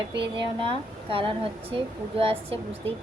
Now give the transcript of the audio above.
পেয়ে যেও না, কারণ হচ্ছে পুজো আসছে, বুঝতেই।